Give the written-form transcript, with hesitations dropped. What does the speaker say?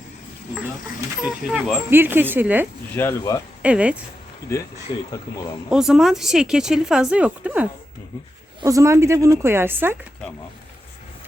Burada bir keçeli var. Bir keçeli. Jel var. Evet. Bir de şey takım olan var. O zaman şey keçeli fazla yok değil mi? O zaman bir de bunu koyarsak. Tamam.